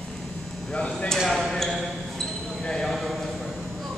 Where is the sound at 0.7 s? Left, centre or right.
Centre.